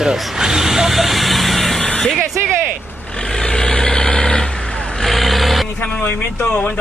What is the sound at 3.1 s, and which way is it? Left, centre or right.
Vehicle, centre.